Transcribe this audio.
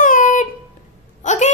Okay.